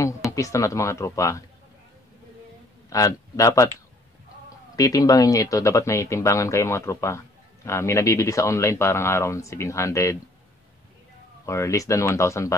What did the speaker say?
Piston na ito mga tropa. At dapat titimbangin nyo ito, dapat may timbangan kayo mga tropa. May nabibili sa online parang around 700 or less than 1,000.